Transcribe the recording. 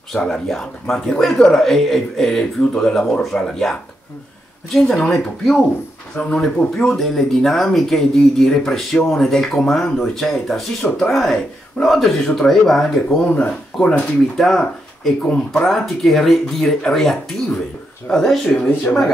Salariato, ma anche questo è il rifiuto del lavoro salariato. La gente non ne può più, non ne può più delle dinamiche di repressione, del comando, eccetera. Si sottrae. Una volta si sottraeva anche con attività e con pratiche reattive. Adesso invece magari.